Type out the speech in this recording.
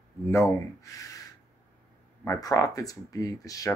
Known. My prophets would be the